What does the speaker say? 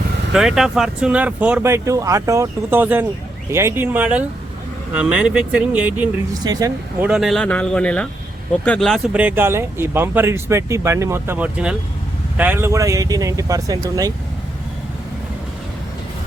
Toyota Fortuner 4x2 auto, 2018 model, manufacturing 18, registration మూడో నెల నాలుగో నెల. ఒక్క గ్లాసు బ్రేక్ కాలే. ఈ బంపర్ ఇడిచిపెట్టి బండి మొత్తం ఒరిజినల్. టైర్లు కూడా 80-90% ఉన్నాయి.